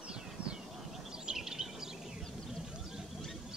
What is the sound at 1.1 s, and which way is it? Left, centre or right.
Bird, centre.